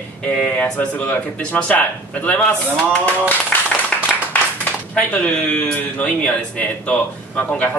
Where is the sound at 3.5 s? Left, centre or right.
Left.